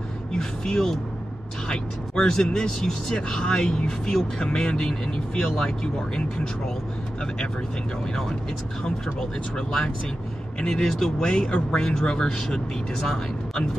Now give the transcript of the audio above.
You feel tight. Whereas in this, you sit high, you feel commanding, and you feel like you are in control of everything going on. It's comfortable, it's relaxing, and it is the way a Range Rover should be designed.